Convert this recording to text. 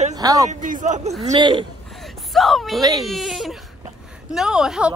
Help me. So mean. Please. No, help.